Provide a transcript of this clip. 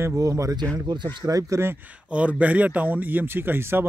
वो हमारे चैनल को सब्सक्राइब करें और बहरिया टाउन EMC का हिस्सा।